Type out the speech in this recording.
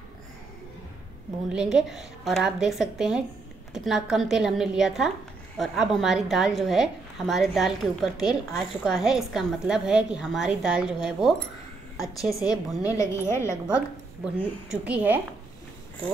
भून लेंगे। और आप देख सकते हैं कितना कम तेल हमने लिया था और अब हमारी दाल जो है, हमारे दाल के ऊपर तेल आ चुका है। इसका मतलब है कि हमारी दाल जो है वो अच्छे से भुनने लगी है, लगभग भुन चुकी है। तो।